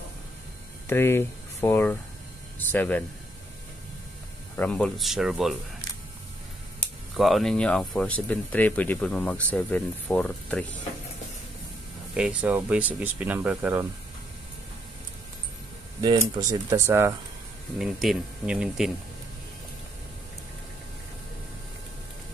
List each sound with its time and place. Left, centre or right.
0.8 s speech: centre
4.6 s speech: centre
12.1 s speech: centre
16.0 s speech: centre
17.7 s speech: centre